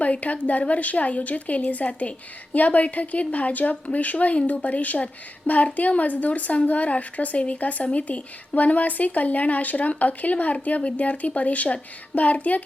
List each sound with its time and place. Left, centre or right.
0.0 s a woman's voice: left